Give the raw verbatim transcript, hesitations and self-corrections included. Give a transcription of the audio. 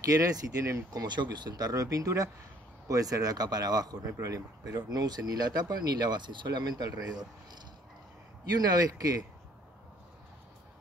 Quieren, si tienen como yo que uso un tarro de pintura, puede ser de acá para abajo, no hay problema. Pero no usen ni la tapa ni la base, solamente alrededor. Y una vez que